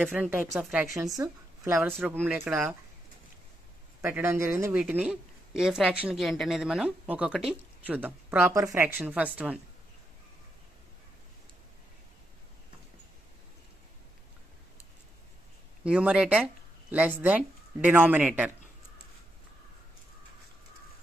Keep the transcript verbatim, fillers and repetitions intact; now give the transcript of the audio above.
Different types of fractions flowers రూపంలో ఇక్కడ పెట్టడం జరిగింది. వీటిని ఏ ఫ్రాక్షన్కి ఏంటనేది మనం ఒక్కొక్కటి చూద్దాం. Proper fraction first one. Numerator less than denominator.